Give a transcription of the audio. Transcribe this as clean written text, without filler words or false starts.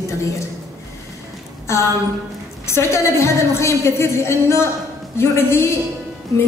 التغيير. سعدت أنا بهذا المخيم كثير لأنه يعلي من.